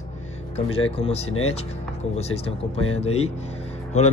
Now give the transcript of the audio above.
O câmbio já é com homocinética, como vocês estão acompanhando aí.